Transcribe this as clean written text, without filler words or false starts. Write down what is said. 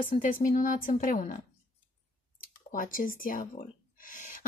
Sunteți minunați împreună cu acest diavol.